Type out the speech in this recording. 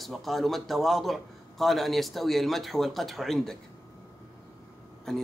وقالوا: ما التواضع؟ قال: أن يستوي المدح والقدح عندك. أن.